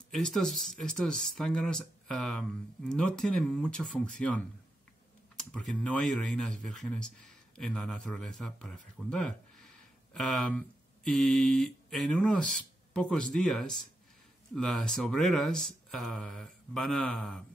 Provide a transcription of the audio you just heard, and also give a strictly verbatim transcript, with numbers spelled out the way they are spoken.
Estos, estos zánganos um, no tienen mucha función porque no hay reinas vírgenes en la naturaleza para fecundar. Um, y en unos pocos días las obreras uh, van a